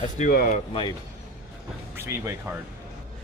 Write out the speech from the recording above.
Let's do my Speedway card.